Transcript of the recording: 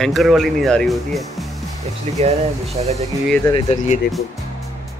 भयंकर वाली नींद आ रही होती है। एक्चुअली क्या है ना, विशाखा जगी हुई है इधर इधर, ये देखो।